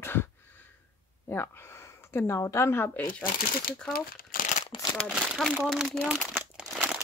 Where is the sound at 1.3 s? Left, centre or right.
Left.